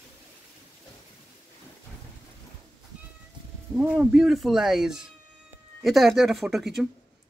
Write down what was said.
Oh, beautiful eyes. यता हेर्दा एउटा फोटो खिचौँ।